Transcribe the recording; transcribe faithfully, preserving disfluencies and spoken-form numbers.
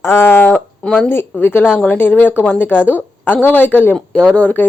మంది వికలాంగులు, అంటే ఇరవై ఒక్క మంది కాదు, అంగవైకల్యం ఎవరెవరికైతే.